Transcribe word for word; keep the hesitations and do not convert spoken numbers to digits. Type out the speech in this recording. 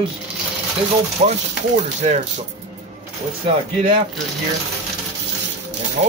Big old bunch of quarters there. So let's uh, get after it here. And